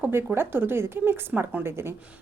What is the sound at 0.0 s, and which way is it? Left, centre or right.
Speech, right.